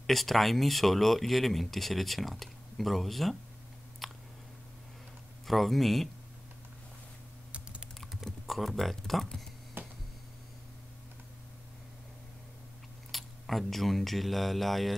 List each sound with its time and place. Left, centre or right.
0.0 s speech: centre
4.0 s a sound: centre
5.5 s speech: centre
7.5 s typing: right
8.0 s typing: centre
8.3 s speech: centre
9.8 s a sound: right
13.1 s speech: centre